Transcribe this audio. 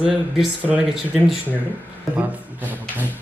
1-0 öne geçirdiğimi düşünüyorum.